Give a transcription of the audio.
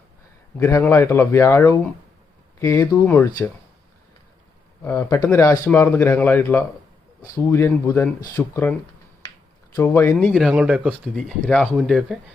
ഗ്രഹങ്ങളായിട്ടുള്ള വ്യാഴവും കേതുവും ഒഴിച്ച് പെട്ടെന്ന് രാശി മാറുന്ന ഗ്രഹങ്ങളായിട്ടുള്ള സൂര്യൻ, ബുധൻ, ശുക്രൻ, ചൊവ്വ എന്നീ ഗ്രഹങ്ങളുടെയൊക്കെ സ്ഥിതി, രാഹുവിന്റെയൊക്കെ.